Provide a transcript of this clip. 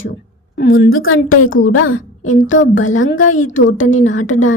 ముందు కంటే కూడా ఎంతో బలంగా ఈ తోటని నాటడానికి.